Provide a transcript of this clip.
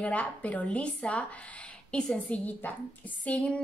Pero lisa y sencillita, sin